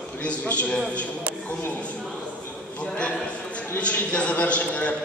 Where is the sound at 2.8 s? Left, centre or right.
Centre.